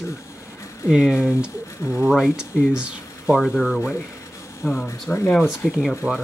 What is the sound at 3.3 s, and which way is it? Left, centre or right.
Speech, centre.